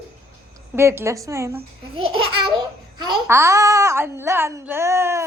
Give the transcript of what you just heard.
भेटलंच नाही ना. अरे अरे. हा, आणलं आणलं.